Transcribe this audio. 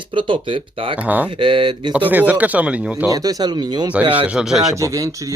Prototyp, tak? Aha. Więc A to jest nierdzewka czy aluminium to? Nie, to jest aluminium, Zajebiście, że lżejsze, PA9, czyli